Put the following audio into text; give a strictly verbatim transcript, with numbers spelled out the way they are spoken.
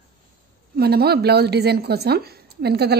మనము blouse design కోసం వెనక గల